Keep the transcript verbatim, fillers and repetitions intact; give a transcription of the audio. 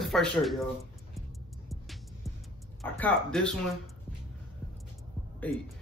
First shirt, y'all. I copped this one. Hey.